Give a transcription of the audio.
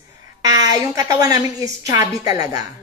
Yung katawan namin is chubby talaga.